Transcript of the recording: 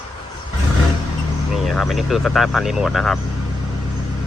นี่นะครับ อันนี้คือสตาร์ทผ่านรีโมทนะครับ